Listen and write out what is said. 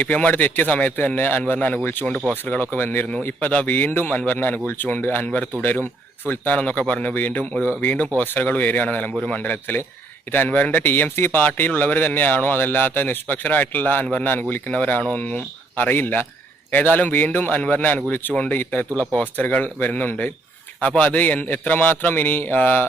CPM തെറ്റിയ സമയത്ത് തന്നെ അൻവറിനെ അനുകൂലിച്ചുകൊണ്ട് പോസ്റ്ററുകളൊക്കെ വന്നിരുന്നു. ഇപ്പോൾ അതാ വീണ്ടും അൻവറിനെ അനുകൂലിച്ചുകൊണ്ട് അൻവർ തുടരും സുൽത്താൻ എന്നൊക്കെ പറഞ്ഞ് വീണ്ടും പോസ്റ്ററുകൾ വരികയാണ് നിലമ്പൂർ മണ്ഡലത്തിൽ. ഇത് അൻവറിന്റെ TMC പാർട്ടിയിലുള്ളവർ തന്നെയാണോ അതല്ലാത്ത നിഷ്പക്ഷരായിട്ടുള്ള അൻവറിനെ അനുകൂലിക്കുന്നവരാണോ ഒന്നും അറിയില്ല. ഏതായാലും വീണ്ടും അൻവറിനെ അനുകൂലിച്ചുകൊണ്ട് ഇത്തരത്തിലുള്ള പോസ്റ്ററുകൾ വരുന്നുണ്ട്. അപ്പോൾ അത് എത്രമാത്രം ഇനി